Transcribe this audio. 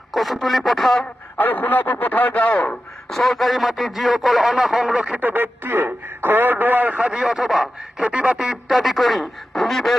কচুতুলি পথাৰ আৰু সোণাপুৰ পথাৰ গাঁৱৰ চৰকাৰী মাটিত যিসকল অনাসংৰক্ষিত ব্যক্তিয়ে ঘৰ দুৱাৰ সাজি অথবা খেতি বাতি ইত্যাদি কৰি ভূমি।